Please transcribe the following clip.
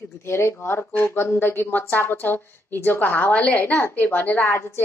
धेरै घरको गन्दगी मचाएको छ हिजोको हावाले हैन। त्यही भनेर आज चाहिँ।